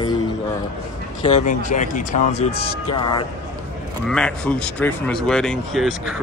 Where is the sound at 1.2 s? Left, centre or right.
Left.